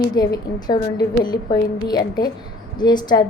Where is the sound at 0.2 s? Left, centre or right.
Centre.